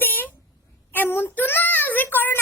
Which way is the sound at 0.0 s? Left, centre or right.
Left.